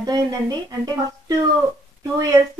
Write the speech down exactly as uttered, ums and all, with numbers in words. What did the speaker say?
అర్థమైందండి? అంటే first two years.